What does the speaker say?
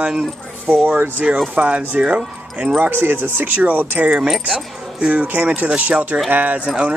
14050, and Roxy is a 6-year-old terrier mix who came into the shelter as an owner.